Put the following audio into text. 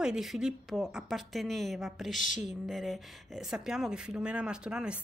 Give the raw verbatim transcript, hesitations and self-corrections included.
Poi De Filippo apparteneva a prescindere, eh, sappiamo che Filumena Marturano è